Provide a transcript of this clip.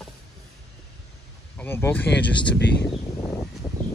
I want both hinges to be